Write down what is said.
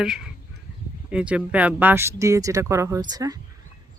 এই যে বাঁশ দিয়ে যেটা করা হয়েছে।